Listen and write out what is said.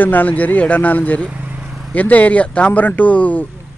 இருந்தாலும் சரி, இடம்னாலும் சரி, எந்த ஏரியா, தாம்பரம் டு.